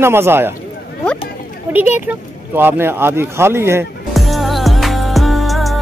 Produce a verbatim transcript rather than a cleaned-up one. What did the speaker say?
कितना मजा आया? बहुत, खुद ही देख लो। तो आपने आधी खा ली है।